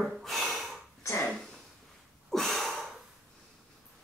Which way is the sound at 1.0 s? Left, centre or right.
Left.